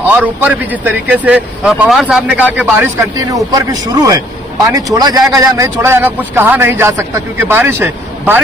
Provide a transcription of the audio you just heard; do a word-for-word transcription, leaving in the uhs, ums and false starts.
और ऊपर भी जिस तरीके से पवार साहब ने कहा कि बारिश कंटिन्यू ऊपर भी शुरू है, पानी छोड़ा जाएगा या नहीं छोड़ा जाएगा कुछ कहा नहीं जा सकता क्योंकि बारिश है। बारिश।